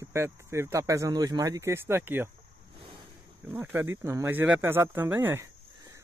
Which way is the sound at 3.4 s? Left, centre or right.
Centre.